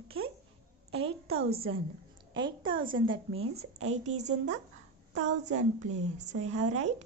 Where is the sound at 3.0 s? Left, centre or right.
Right.